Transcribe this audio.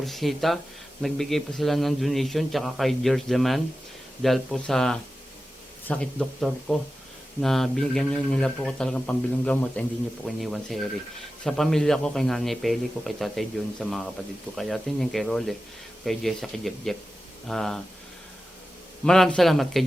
Rosita, nagbigay po sila ng donation, tsaka kay George Daman dahil po sa sakit doktor ko na binigyan nila po ko talagang pambiling gamot, hindi niyo po iniwan sa ere. Sa pamilya ko, kay Nanay Peli ko, kay Tatay John, sa mga kapatid ko, kay Ate Neng, kay Role, kay Jessa, kay Jep Jep. Maraming salamat kay